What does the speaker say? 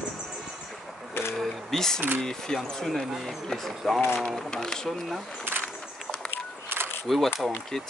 Misy ny fiantsoana ny président Ramaroson hoe ho atao enquête.